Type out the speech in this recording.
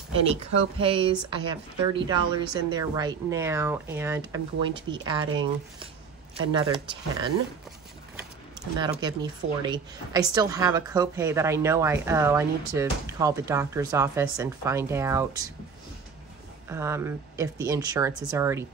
Any copays, I have $30 in there right now, and I'm going to be adding another 10, and that'll give me 40. I still have a copay that I know I owe. I need to call the doctor's office and find out if the insurance is already